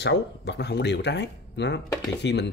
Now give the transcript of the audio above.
Xấu hoặc nó không có đều trái. Nó thì khi mình.